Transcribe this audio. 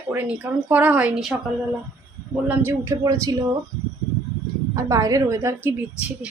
করে নি, কারণ করা হয়নি সকালবেলা, বললাম যে উঠে পড়েছিল। আর বাইরের ওয়েদার কি বিচ্ছিরি।